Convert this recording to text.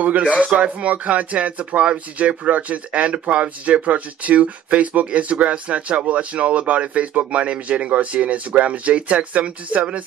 We're going to subscribe for more content to Privacy J Productions and to Privacy J Productions 2, Facebook, Instagram, Snapchat. We'll let you know all about it. Facebook, my name is Jaden Garcia, and Instagram is JTech727, and